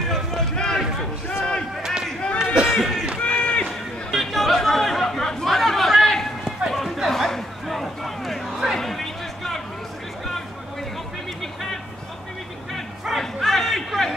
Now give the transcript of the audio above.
Just go, just go. Off him if you can, off him if you can.